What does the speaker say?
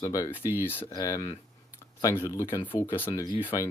About if these things would look in focus in the viewfinder.